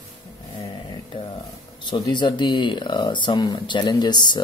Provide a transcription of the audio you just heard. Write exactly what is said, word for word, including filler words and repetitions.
And uh, so these are the uh, some challenges.